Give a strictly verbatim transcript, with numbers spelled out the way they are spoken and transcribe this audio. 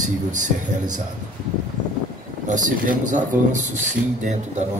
De ser realizada. Nós tivemos avanço, sim, dentro da nossa